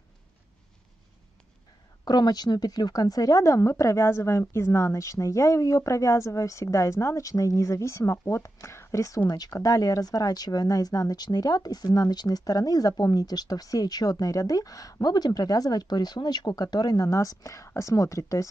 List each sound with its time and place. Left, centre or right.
2.0 s speech: left